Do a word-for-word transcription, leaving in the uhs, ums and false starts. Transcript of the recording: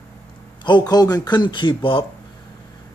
Hulk Hogan couldn't keep up.